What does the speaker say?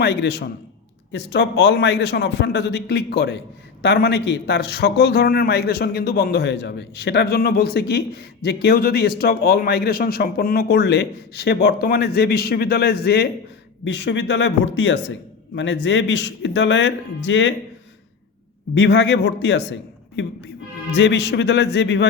Migration, stop all migration অপশনটা যদি click করে, তার মানে কি তার সকল ধরনের মাইগ্রেশন কিন্তু বন্ধ হয়ে যাবে। সেটার জন্য বলছে কি যে কেউ যদি stop all migration সম্পন্ন করলে সে বর্তমানে যে বিশ্ববিদ্যালয়ে ভর্তি আছে, মানে যে বিশ্ববিদ্যালয়ের যে বিভাগে ভর্তি আছে, যে বিশ্ববিদ্যালয়ের যে বিভাগে।